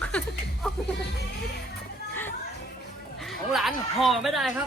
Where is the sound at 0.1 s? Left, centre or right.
Centre.